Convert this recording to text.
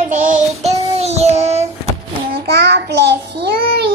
Day to you. God bless you.